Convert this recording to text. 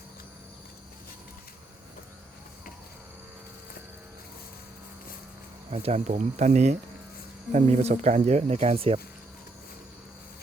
อาจารย์ผมท่านนี้ ท่านมีประสบการณ์เยอะในการเสียบ